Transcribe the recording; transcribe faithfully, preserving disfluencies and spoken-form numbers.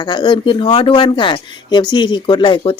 ค่ะเอิ้นขึ้นฮอด่วนค่ะ เอฟ ซี ที่กดไลค์กด